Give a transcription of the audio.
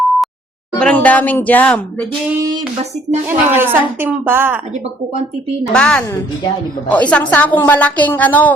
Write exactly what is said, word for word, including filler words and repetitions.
Sobrang daming jam. Dajay basit na. Yan o, isang timba. Aji pagkukan titina. Ban. O isang sakong malaking ano,